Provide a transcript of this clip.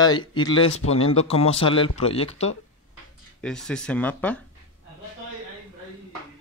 Irles poniendo cómo sale el proyecto. Es ese mapa.